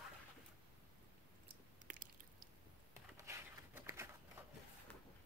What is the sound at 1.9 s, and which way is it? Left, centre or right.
Biting, right.